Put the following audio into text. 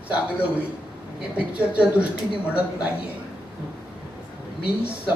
चांगलं होईल. मी पिक्चरच्या दृष्टीने म्हणत नाहीये. मी.